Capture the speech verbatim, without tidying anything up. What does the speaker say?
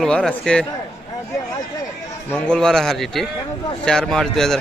মঙ্গলবার, আজকে মঙ্গলবার হাট এটি, চার মার্চ দুই হাজার।